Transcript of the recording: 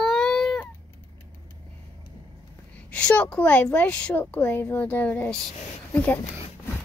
Shockwave. Where's Shockwave? Oh, there it is. Okay.